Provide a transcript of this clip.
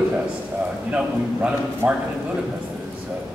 Budapest. You know, we run a market in Budapest that is